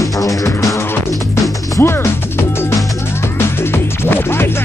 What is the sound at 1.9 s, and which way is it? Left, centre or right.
Music, left.